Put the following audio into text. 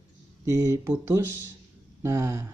Diputus. Nah,